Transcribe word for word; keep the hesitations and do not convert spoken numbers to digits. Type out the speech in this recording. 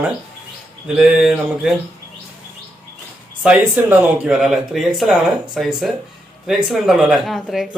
ഇതില് നമുക്ക് സൈസ് ഉണ്ടോ നോക്കി വരാം അല്ലെ? ത്രീ എക്സൽ ആണ് size. Three Excel ഉണ്ടല്ലോ അല്ലെ? ആ, ത്രീ.